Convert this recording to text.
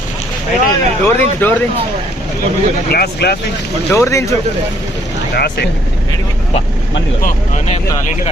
Door దించు, door దించు. Glass, glass. Door దించు. గ్లాసే.